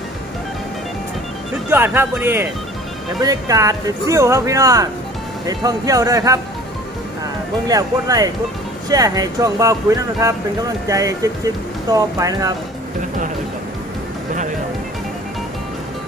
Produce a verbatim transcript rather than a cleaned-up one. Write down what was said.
สุดยอดครับวันนี้ในบรรยากาศไปเที่ยวครับพี่น้องไปท่องเที่ยวด้วยครับ อ่าเบิ่งแล้วกดไลค์กดแชร์ให้ช่องบ่าวกุยนะครับ เป็นกำลังใจคลิปๆต่อไปนะครับ ได้เลยครับ ได้เลยครับ